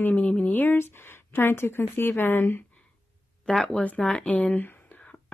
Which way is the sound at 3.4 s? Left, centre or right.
Centre.